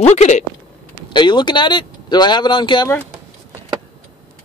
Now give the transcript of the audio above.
Look at it. Are you looking at it? Do I have it on camera?